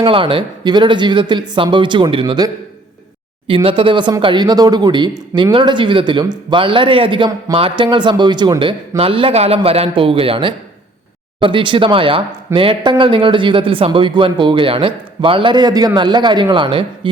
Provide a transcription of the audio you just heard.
ങ്ങളാണ് ഇവരുടെ ജീവിതത്തിൽ സംഭവിച്ചുകൊണ്ടിരുന്നത്. ഇന്നത്തെ ദിവസം കഴിയുന്നതോടുകൂടി നിങ്ങളുടെ ജീവിതത്തിലും വളരെയധികം മാറ്റങ്ങൾ സംഭവിച്ചുകൊണ്ട് നല്ല കാലം വരാൻ പോവുകയാണ്. പ്രതീക്ഷിതമായ നേട്ടങ്ങൾ നിങ്ങളുടെ ജീവിതത്തിൽ സംഭവിക്കുവാൻ പോവുകയാണ്. വളരെയധികം നല്ല കാര്യങ്ങളാണ്.